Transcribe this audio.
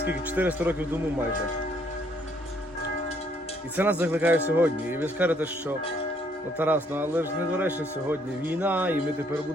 Скільки? 400 років тому майже. І це нас закликає сьогодні. І ви скажете, що ну, Тарас, ну але ж недоречно сьогодні війна, і ми тепер будемо.